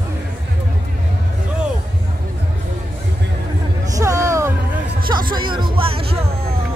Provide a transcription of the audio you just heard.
Yo soy uruguayo.